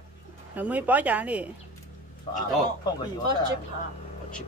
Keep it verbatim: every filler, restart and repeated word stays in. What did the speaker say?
Nó mới bỏ ra đi. Chỉ không có gì.